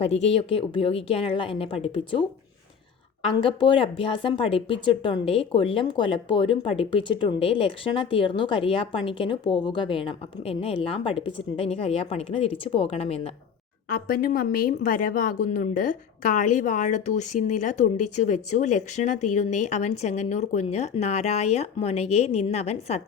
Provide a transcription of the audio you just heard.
പരികയൊക്കെ ഉപയോഗിക്കാനുള്ള എന്നെ പഠിപ്പിച്ചു. അങ്കപ്പോരഭ്യാസം പഠിപ്പിച്ചിട്ടുണ്ടേ, കൊല്ലം കൊലപ്പോരും പഠിപ്പിച്ചിട്ടുണ്ടേ, ലക്ഷണ തീർന്നു കരിയാപ്പണിക്കനു പോവുക വേണം. അപ്പം എന്നെ എല്ലാം പഠിപ്പിച്ചിട്ടുണ്ട്, ഇനി കരിയാപ്പണിക്കന് തിരിച്ചു പോകണമെന്ന്. അപ്പനും അമ്മയും വരവാകുന്നുണ്ട്. കാളിവാഴത്തൂശിനില തുണ്ടിച്ചു വെച്ചു. ലക്ഷണ തീരുന്നേ അവൻ ചെങ്ങന്നൂർ കുഞ്ഞ് നാരായ മൊനയെ നിന്നവൻ.